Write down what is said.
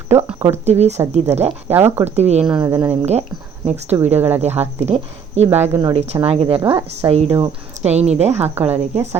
ಕೊಡ್ತೀವಿ ಸದ್ಯದಲ್ಲೇ. ಯಾವಾಗ ಕೊಡ್ತೀವಿ ಏನು ಅನ್ನೋದನ್ನು ನಿಮಗೆ ನೆಕ್ಸ್ಟ್ ವೀಡಿಯೋಗಳಲ್ಲಿ ಹಾಕ್ತೀನಿ. ಈ ಬ್ಯಾಗ್ ನೋಡಿ, ಚೆನ್ನಾಗಿದೆ ಅಲ್ವಾ? ಸೈಡು ಚೈನ್ ಇದೆ ಹಾಕೊಳ್ಳೋದಕ್ಕೆ.